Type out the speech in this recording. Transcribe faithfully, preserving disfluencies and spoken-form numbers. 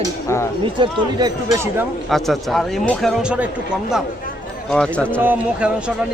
হ্যাঁ। নিচের তলিটা একটু বেশি দাম। আচ্ছা আচ্ছা। আর এই মুখের অংশটা একটু কম দাম। ও আচ্ছা আচ্ছা। মুখের অংশটা।